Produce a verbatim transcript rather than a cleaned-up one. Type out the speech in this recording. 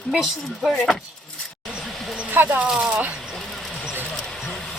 Meşhur börek. Tada!